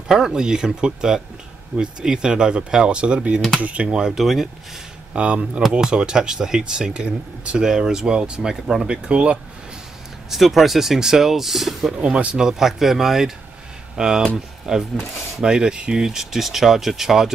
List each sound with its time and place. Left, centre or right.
0.1 s speech: centre
3.3 s speech: centre
3.6 s speech: right
4.2 s speech: centre
5.1 s speech: right
10.3 s speech: centre
11.9 s speech: right
12.4 s speech: centre